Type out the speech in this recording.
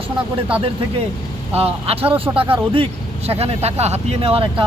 করে তাদের থেকে 1800 টাকার অধিক সেখানে টাকা হাতিয়ে নেওয়ার একটা।